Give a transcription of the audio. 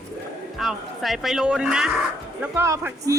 เอาใส่ไปโลนึงนะ แล้วก็ผักชี